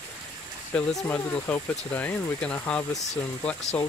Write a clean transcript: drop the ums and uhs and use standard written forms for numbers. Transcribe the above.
Bella's my little helper today, and we're going to harvest some black soldier.